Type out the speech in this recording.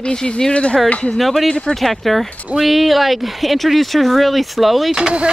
She's new to the herd. She has nobody to protect her. We introduced her really slowly to the herd.